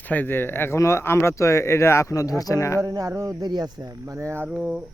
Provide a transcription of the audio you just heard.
সাইজের এখনো আমরা তো এটা এখনো ধরছে না। ধরেন আরো দেরি আছে, মানে আরো।